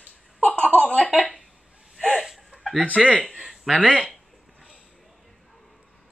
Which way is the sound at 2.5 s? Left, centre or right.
Right.